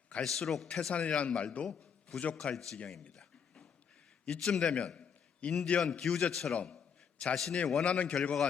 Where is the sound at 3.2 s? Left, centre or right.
Centre.